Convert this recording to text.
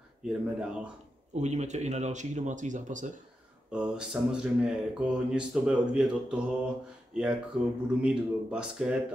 jedeme dál. Uvidíme tě i na dalších domácích zápasech? Samozřejmě, jako hodně se to bude odvíjet od toho, jak budu mít basket.